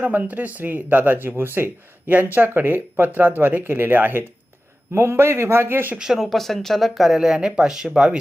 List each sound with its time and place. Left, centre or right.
0.0 s speech: right
1.4 s speech: right
2.1 s speech: right
4.9 s speech: right
6.0 s speech: centre
6.3 s speech: centre